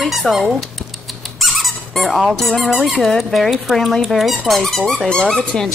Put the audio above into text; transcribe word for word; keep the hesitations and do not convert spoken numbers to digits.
Weeks old. They're all doing really good, very friendly, very playful. They love attention.